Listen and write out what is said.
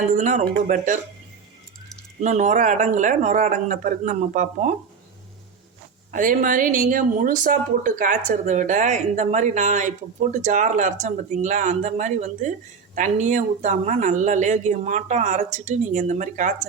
இருந்ததுன்னா ரொம்ப பெட்டர். இன்னும் நுர அடங்கலை, நுர அடங்கின பிறகு நம்ம பார்ப்போம். அதே மாதிரி நீங்கள் முழுசாக போட்டு காய்ச்சறதை விட இந்த மாதிரி நான் இப்போ போட்டு ஜாரில் அரைச்சேன் பார்த்தீங்களா, அந்த மாதிரி வந்து தண்ணியே ஊற்றாமல் நல்லா லேகியமாட்டம் அரைச்சிட்டு நீங்கள் இந்த மாதிரி காய்ச்ச.